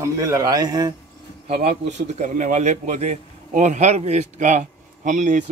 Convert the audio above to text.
हमने लगाए हैं हवा को शुद्ध करने वाले पौधे, और हर वेस्ट का हमने इस।